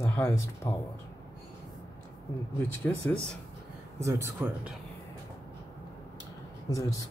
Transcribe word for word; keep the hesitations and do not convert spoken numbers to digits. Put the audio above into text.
The highest power, in which case is z squared. Z.